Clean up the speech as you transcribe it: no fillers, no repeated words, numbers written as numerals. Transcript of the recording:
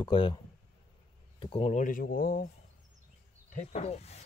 거예요. 뚜껑을 올려주고 테이프도.